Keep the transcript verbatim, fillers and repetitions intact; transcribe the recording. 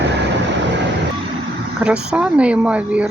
Краса неймовірна.